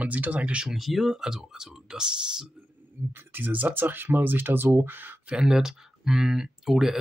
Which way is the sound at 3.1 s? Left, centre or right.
Right.